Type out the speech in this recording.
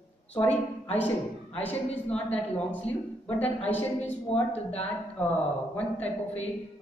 Sorry, eyeshade. Eyeshade means not that long sleeve, but that eyeshade means what? That one type of a